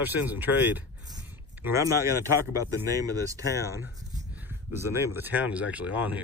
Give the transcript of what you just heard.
Cents and Trade. And I'm not going to talk about the name of this town, because the name of the town is actually on here.